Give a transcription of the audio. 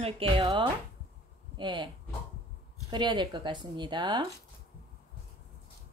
놓을게요. 예, 그래야 될 것 같습니다.